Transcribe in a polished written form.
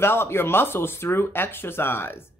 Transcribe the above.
Develop your muscles through exercise.